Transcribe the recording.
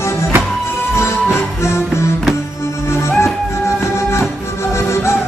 (no speech)